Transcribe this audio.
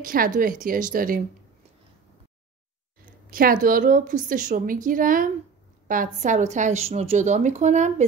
کدو احتیاج داریم. کدو رو پوستش رو می‌گیرم، بعد سر و تهش رو جدا می‌کنم. به